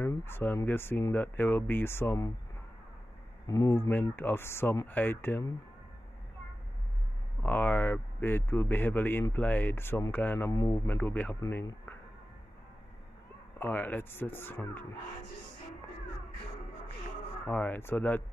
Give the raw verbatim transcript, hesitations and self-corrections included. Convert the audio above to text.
So I'm guessing that there will be some movement of some item, or it will be heavily implied some kind of movement will be happening. All right, let's let's continue. All right, so that.